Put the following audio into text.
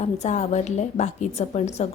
आमचं आवरलं आहे बाकीचं पण सगळं.